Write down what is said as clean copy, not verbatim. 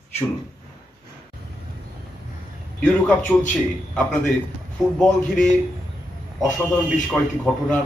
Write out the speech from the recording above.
শুনুন। ইউরোকাপ চলছে, আপনাদের ফুটবল ঘিরে অসাধারণ বেশ কয়েকটি ঘটনার।